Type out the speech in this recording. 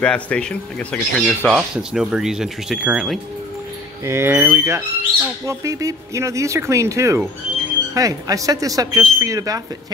Bath station. I guess I can turn this off since nobody's interested currently. And we got, oh, well, beep, beep. You know, these are clean too. Hey, I set this up just for you to bath it.